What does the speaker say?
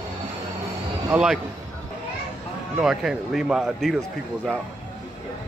I like them. You know I can't leave my Adidas peoples out.